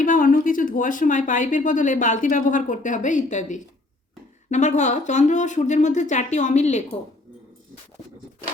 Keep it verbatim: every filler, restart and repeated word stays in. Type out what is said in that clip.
বা অন্য কিছু ধোয়ার সময় পাইপের বদলে বালতি ব্যবহার করতে হবে ইত্যাদি। নাম্বার ঘ, চন্দ্র ও সূর্যের মধ্যে চারটি অমিল লেখো।